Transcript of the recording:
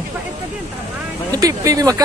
Ni pi makan.